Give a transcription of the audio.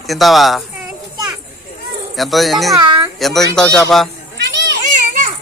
తింటావా? ఎంత తింటావు చేప?